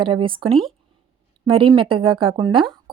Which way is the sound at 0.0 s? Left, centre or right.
Right.